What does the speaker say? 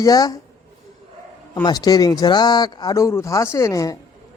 જા. આમાં સ્ટેરિંગ જરાક આડોવરું થશે ને.